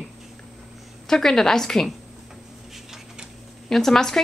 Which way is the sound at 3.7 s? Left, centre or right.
Centre.